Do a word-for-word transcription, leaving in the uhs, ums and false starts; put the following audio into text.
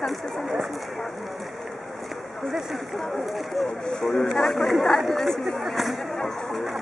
Cento e sessenta e cinco. Era coitado desse menino.